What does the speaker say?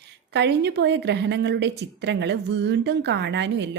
കഴിഞ്ഞുപോയ ഗ്രഹണങ്ങളുടെ ചിത്രങ്ങൾ വീണ്ടും കാണാനും എല്ലാം.